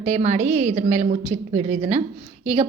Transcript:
ಮಾಡಿ ಇದ್ರ ಮೇಲೆ ಮುಚ್ಚಿಟ್ಬಿಡ್ರಿ ಇದನ್ನು. ಈಗ.